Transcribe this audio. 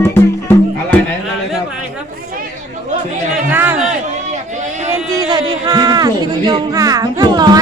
อะไรไหนมาเลยครับ จ้า คุณเอ็นจีสวัสดีค่ะสวัสดีคุณยงค่ะ เครื่องร้อน